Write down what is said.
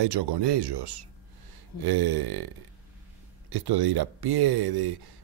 Hecho con ellos. Esto de ir a pie, de...